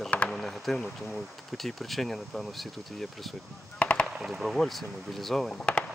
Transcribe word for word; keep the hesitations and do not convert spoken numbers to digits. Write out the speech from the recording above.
Воно негативно, тому по тій причині, напевно, всі тут і є присутні. І добровольці, і мобілізовані.